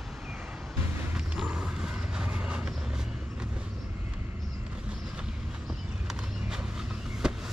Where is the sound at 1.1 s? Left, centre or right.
Centre.